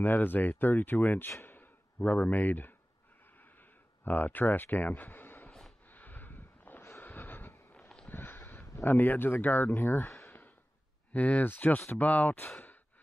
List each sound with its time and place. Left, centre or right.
0.0 s speech: left
1.4 s sigh: left
2.0 s speech: left
4.0 s speech: left
5.9 s a sound: left
11.1 s speech: left
11.5 s speech: left